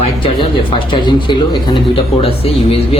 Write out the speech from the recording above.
Bike charger, যে fast charging ছিল। এখানে দুইটা পোর্ট আছে, ইউএসবি।